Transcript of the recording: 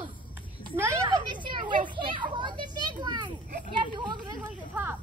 No, you can just do your You can't hold the big ones. Yeah, if you hold the big ones, they pop.